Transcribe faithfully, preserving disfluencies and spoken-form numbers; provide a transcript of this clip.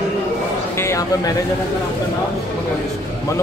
यहाँ पर मैनेजर है सर, आपका नाम? मनोज।